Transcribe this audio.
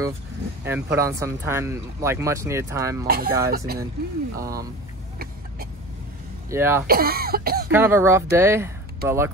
And put on some time, like much needed time on the guys, and then yeah, kind of a rough day, but luckily.